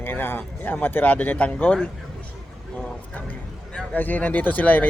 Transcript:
Yan, matirada ni Tanggol. Oh. Kasi nandito sila eh, may